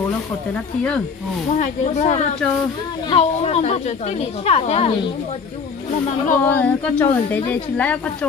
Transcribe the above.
Nó khổ từ nó thiếu. Có cho. Có cho để chỉ lấy có cho.